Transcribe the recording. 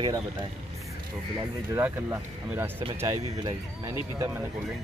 वगैरह बताएं। तो बिलाल भाई जज़ाकल्लाह, हमें रास्ते में चाय भी पिलाई, मैं नहीं पीता, मैंने कोल्ड ड्रिंक।